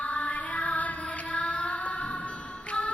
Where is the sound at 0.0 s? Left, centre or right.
Left.